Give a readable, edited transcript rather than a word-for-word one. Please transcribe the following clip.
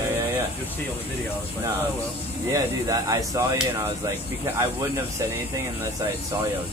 You'll see on the video. I was like, No. Oh well. Yeah, dude, that I saw you and I was like, because I wouldn't have said anything unless I saw you. I was